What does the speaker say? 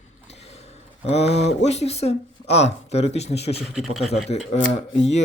Ось і все. А, теоретично, що ще хотів показати. Є.